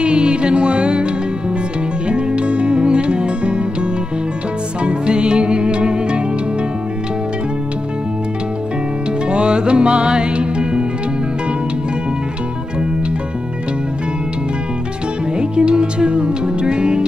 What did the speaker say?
And words, a beginning and end, but something for the mind to make into a dream.